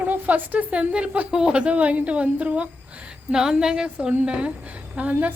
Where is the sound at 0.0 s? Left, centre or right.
Right.